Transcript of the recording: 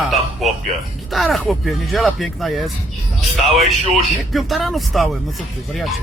Tam, chłopie? Gitara, chłopie, niedziela piękna jest. Wstałeś już? Jak 5 rano wstałem, no co ty, wariacie.